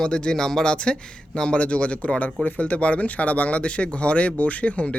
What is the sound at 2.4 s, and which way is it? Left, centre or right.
Speech, left.